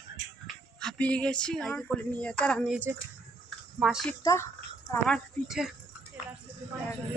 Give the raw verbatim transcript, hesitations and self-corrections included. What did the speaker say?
হাঁপিয়ে গেছি, আর কোলে নিয়ে যাচ্ছে। আর আমি এই যে মাসিকটা আর আমার পিঠে।